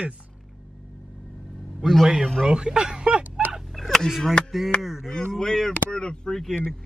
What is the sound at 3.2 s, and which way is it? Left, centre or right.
Fowl, right.